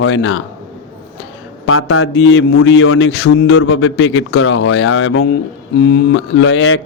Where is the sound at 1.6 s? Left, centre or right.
Left.